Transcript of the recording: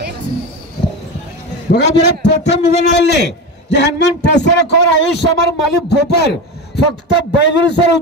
बघा, मेरा प्रथम निधन आले जे हनुमान प्रसार कौर आयुष अमर मालिक भोपर फक्त बैलूर सर.